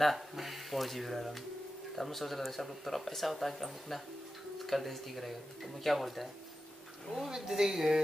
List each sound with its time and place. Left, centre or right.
0.0 s speech: centre
7.2 s speech: centre